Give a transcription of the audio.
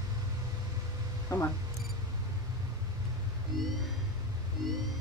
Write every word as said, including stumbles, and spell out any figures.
Come on.